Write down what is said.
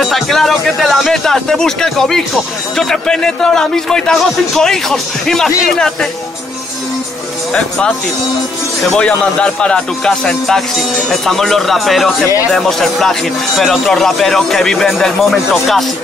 Está claro que te la metas, te busca cobijo. Yo te penetro ahora mismo y te hago 5 hijos. Imagínate. Es fácil. Te voy a mandar para tu casa en taxi. Estamos los raperos que podemos ser frágil, pero otros raperos que viven del momento casi.